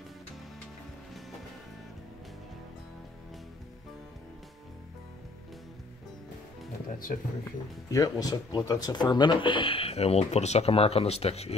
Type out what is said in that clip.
Let that sit for a few. Yeah, we'll let that sit for a minute, and we'll put a second mark on the stick.